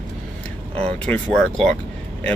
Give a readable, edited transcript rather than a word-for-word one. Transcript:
24-hour clock. And